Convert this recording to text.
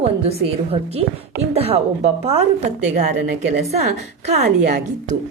ಒಂದು ಸೇರು ಅಕ್ಕಿ. ಇಂತಹ ಒಬ್ಬ ಪಾರುಪತ್ತೆಗಾರನ ಕೆಲಸ ಖಾಲಿಯಾಗಿತ್ತು.